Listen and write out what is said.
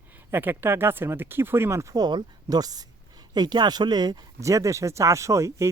এক একটা গাছের মধ্যে কি পরিমাণ ফল ধরছে। এইটা আসলে যে দেশে চাষ হয় এই।